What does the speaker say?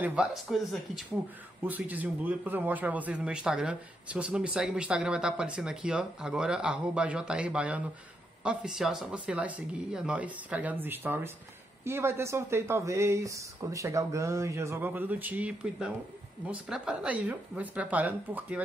Várias coisas aqui, tipo o switchzinho blue, depois eu mostro pra vocês no meu Instagram. Se você não me segue, meu Instagram vai estar aparecendo aqui, ó, agora, @jrbaianooficial, é só você ir lá e seguir, é nóis, ficar ligado nos stories. E vai ter sorteio, talvez, quando chegar o Ganjas ou alguma coisa do tipo, então vão se preparando aí, viu? Vão se preparando porque vai